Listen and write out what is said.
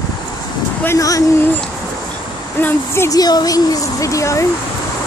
When I'm videoing this video.